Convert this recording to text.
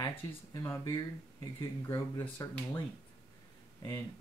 Patches in my beard. It couldn't grow but a certain length. And